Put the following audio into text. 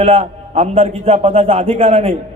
आमदारकीच्या पदाच्या अधिकाराने.